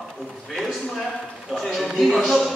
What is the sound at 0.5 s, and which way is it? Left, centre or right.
A man's voice, centre.